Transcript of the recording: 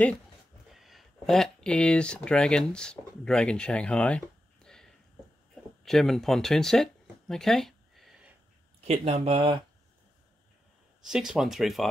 It. That is Dragon Shanghai German pontoon set. Okay. Kit number 6135.